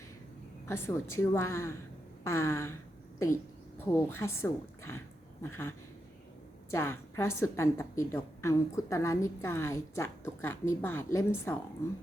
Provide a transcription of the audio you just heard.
พระสูตรชื่อว่า ปาติโภคสูตรค่ะนะคะ จากพระสุตตันตปิฎกอังคุตตรนิกายจตุกนิบาตเล่ม2